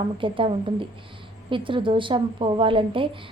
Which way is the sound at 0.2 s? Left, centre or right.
Centre.